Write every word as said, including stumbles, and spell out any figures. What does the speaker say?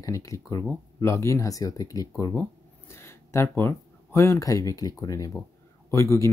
এখানে ক্লিক করব, log in হাসিওতে click করব, তারপর হয়ন খাইবে ক্লিক করে নেব। ওইগুগিন।